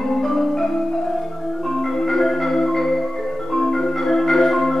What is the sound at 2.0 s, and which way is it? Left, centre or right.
Marimba, centre.